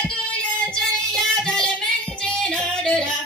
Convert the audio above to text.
యేసయ్య జన్మించినాడురా.